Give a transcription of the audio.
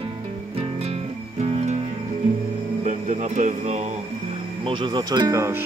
Będę na pewno, może zaczekasz.